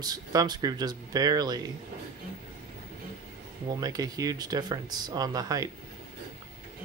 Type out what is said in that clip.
Thumbscrew just barely will make a huge difference on the height.